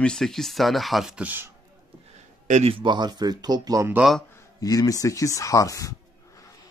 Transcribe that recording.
28 tane harftir. Elif ba harfleri toplamda 28 harf.